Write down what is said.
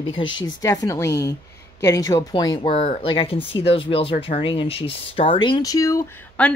Because she's definitely getting to a point where, like, I can see those wheels are turning and she's starting to